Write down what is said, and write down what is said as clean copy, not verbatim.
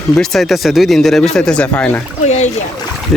বিছাইতেছে, 2 দিন ধরে বিছাইতেছে, পায় না।